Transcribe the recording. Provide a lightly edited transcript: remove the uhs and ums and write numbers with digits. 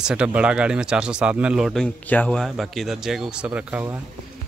Setup बड़ा गाड़ी में 407 में लोडिंग किया हुआ है। बाकी इधर जैक उक सब रखा हुआ है।